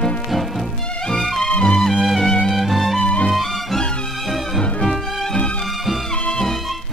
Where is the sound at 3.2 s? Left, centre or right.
Centre.